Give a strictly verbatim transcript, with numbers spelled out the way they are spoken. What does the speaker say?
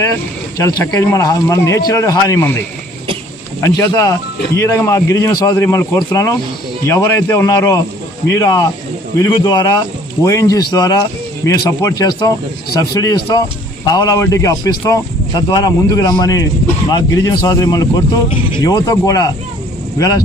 చాలా చక్కగా మన మన నేచురల్ హాని మంది. అంచేత ఈ రకంగా మా గిరిజన సోదరి మనం కోరుతున్నాను, ఎవరైతే ఉన్నారో మీరు ఆ వెలుగు ద్వారా, ఓఎన్జీసీ ద్వారా మేము సపోర్ట్ చేస్తాం, సబ్సిడీ ఇస్తాం, పావలా వడ్డీకి అప్పిస్తాం. తద్వారా ముందుకు రమ్మని మా గిరిజన సోదరి మనం కోరుతూ, యువతకు కూడా వేల.